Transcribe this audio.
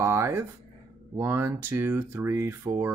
5. 1, 2, 3, 4,